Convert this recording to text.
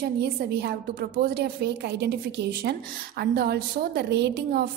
Is we have to propose a fake identification and also the rating of.